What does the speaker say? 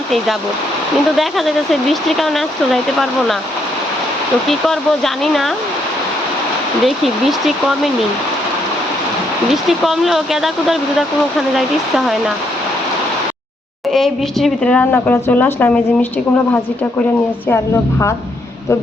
যাব, কিন্তু দেখা যাইতেছে বৃষ্টির কারণে আজকে যাইতে পারবো না। তো কি করব জানি না, দেখি বৃষ্টি কমেনি, বৃষ্টি কমলেও কেদা কুদার ভিতরে কোনোখানে যাইতে ইচ্ছা হয় না। এই বৃষ্টির ভিতরে রান্না করে চলে আসলাম। এই যে মিষ্টি কুমড়া ভাজিটা করে নিয়েছি আর হলো ভাত। তো।